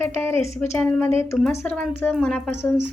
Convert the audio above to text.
Recipe चॅनलमध्ये तुम्हा सर्वांचं मनापासून.